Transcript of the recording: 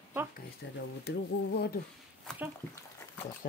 Čekaj sad ovu drugu vodu. Da.